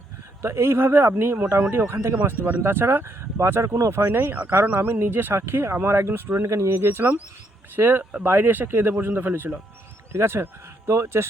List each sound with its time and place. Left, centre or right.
0.4 s speech: right
6.4 s speech: right